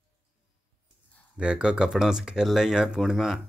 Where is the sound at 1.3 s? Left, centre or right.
Centre.